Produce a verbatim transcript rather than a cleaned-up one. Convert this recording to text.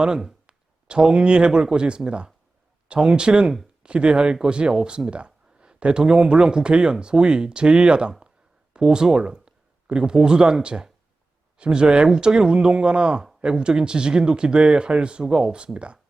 정리해 볼 것이 있습니다. 정치는 기대할 것이 없습니다. 대통령은 물론 국회의원, 소위 제일 야당, 보수 언론, 그리고 보수단체, 심지어 애국적인 운동가나 애국적인 지식인도 기대할 수가 없습니다.